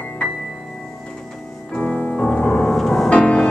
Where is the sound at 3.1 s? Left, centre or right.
Left.